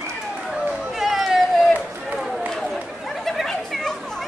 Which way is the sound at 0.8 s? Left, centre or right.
Centre.